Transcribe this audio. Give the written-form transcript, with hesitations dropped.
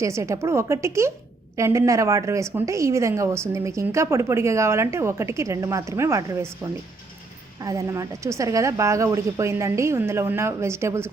చేసేటప్పుడు 1కి 2.5 వాటర్ వేసుకుంటే ఈ విధంగా వస్తుంది. మీకు ఇంకా పొడి పొడిగా కావాలంటే 1కి 2 మాత్రమే వాటర్ వేసుకోండి. అదన్నమాట. చూసారు కదా, బాగా ఉడికిపోయిందండి. ఇందులో ఉన్న వెజిటేబుల్స్.